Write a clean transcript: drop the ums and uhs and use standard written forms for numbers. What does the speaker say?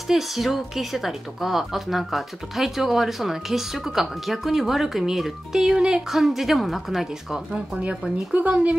して白浮きしてたりとか、あとなんかちょっと体調が悪そうな血色感が逆に悪く見えるっていうね感じでもなくないですか？なんかね、やっぱ肉眼で見